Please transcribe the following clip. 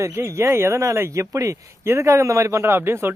இருக்கேன், ஏன், எதனால, எப்படி, எதுக்காக இந்த மாதிரி பண்றா அப்படின்னு சொல்லிட்டு.